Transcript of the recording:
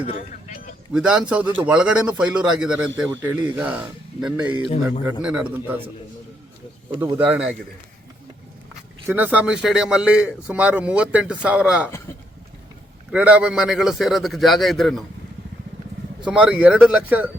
ಇದ್ರೆ ವಿಧಾನಸೌಧದ ಒಳಗಡೆನೂ ಫೈಲೂರ್ ಆಗಿದ್ದಾರೆ ಅಂತ ಹೇಳ್ಬಿಟ್ಟು ಹೇಳಿ ಈಗ ನಿನ್ನೆ ಈ ಘಟನೆ ನಡೆದಂಥ ಒಂದು ಉದಾಹರಣೆ ಆಗಿದೆ. ಚಿನ್ನಸ್ವಾಮಿ ಸ್ಟೇಡಿಯಂ ಅಲ್ಲಿ ಸುಮಾರು 38,000 ಕ್ರೀಡಾಭಿಮಾನಿಗಳು ಸೇರೋದಕ್ಕೆ ಜಾಗ ಇದ್ರೇನು ಸುಮಾರು 2 ಲಕ್ಷ.